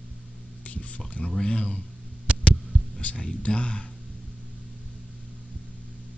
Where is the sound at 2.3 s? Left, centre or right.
Right.